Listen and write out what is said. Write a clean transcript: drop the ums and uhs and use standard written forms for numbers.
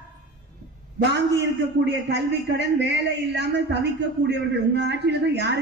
வாங்கி இருக்கக்கூடிய கல்வி கடன், வேலை இல்லாமல் தவிக்கக்கூடியவர்கள் உங்க ஆட்சியில தான் யாரு?